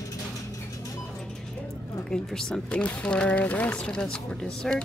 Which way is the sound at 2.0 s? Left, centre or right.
Centre.